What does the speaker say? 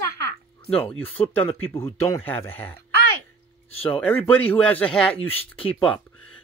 A hat. No, you flip down the people who don't have a hat. All right. So everybody who has a hat, you keep up.